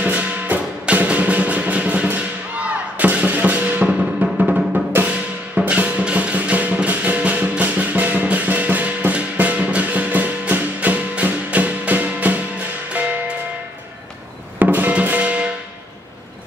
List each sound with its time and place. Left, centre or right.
0.0 s music: centre
14.6 s music: right